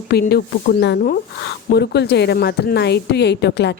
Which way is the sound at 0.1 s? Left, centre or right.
Left.